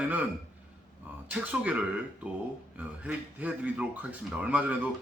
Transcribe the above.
책 소개를 또 해드리도록 하겠습니다. 얼마 전에도.